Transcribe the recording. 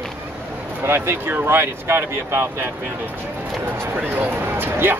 But I think you're right. It's got to be about that vintage. It's pretty old. Yeah.